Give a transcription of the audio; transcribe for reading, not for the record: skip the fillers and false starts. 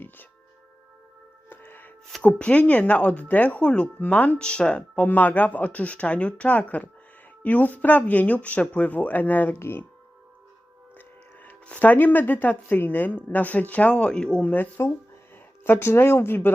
Skupienie na oddechu lub mantrze pomaga w oczyszczaniu czakr i usprawnieniu przepływu energii. W stanie medytacyjnym nasze ciało i umysł zaczynają wibrować.